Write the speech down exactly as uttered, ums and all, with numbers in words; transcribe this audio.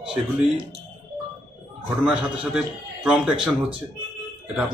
সেগুলি ঘটনার সাথে সাথে প্রম্পট অ্যাকশন হচ্ছে, এটা।